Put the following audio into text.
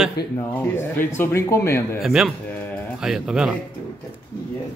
Não, feito sobre encomenda. É mesmo? É. Aí, tá vendo?